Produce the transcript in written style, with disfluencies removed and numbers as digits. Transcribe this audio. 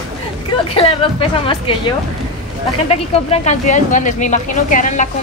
Creo que el arroz pesa más que yo. La gente aquí compra en cantidades grandes. Me imagino que harán la